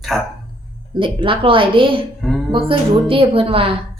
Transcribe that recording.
ครับ หลักร้อยเด้ บ่เคยหลุดเด้เพิ่นว่า